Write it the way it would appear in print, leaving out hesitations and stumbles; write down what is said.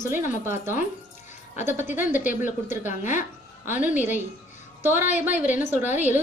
சொல்லி நம்ம பார்த்தோம். அதை பற்றி தான் இந்த டேபிளில் கொடுத்துருக்காங்க. அணுநிறை தோராயமாக இவர் என்ன சொல்கிறாரு?